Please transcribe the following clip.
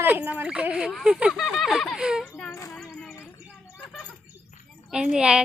ఏంది?